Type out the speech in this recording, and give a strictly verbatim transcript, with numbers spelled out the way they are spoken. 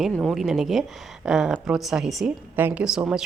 ನೋಡಿ ನನಗೆ ಪ್ರೋತ್ಸಾಹಿಸಿ. Thank you so much.